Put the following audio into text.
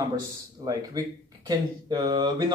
Numbers, like we